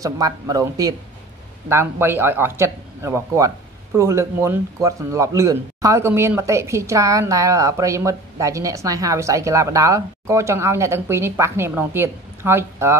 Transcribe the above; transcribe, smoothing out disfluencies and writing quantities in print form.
សម្បត្តិម្ដងទៀត ដើម្បីឲ្យអស់ចិត្តរបស់គាត់ ព្រោះលើកមុនគាត់សន្លប់លឿន។ ហើយក៏មានមតិភាគច្រើនដែលប្រិយមិត្តដែលជាអ្នកស្នេហាវិស័យកីឡាប្រដាល់ ក៏ចង់ឲ្យអ្នកទាំងពីរនេះប៉ះគ្នាម្ដងទៀតហើយ។